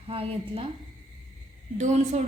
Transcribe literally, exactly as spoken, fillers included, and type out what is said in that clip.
हा घेतला, दोन सोडून.